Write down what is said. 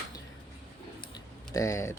แต่